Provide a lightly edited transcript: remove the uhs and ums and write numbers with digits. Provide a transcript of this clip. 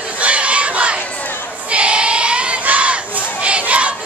Blue and white. Stand up and